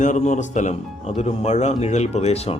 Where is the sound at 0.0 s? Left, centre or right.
Left.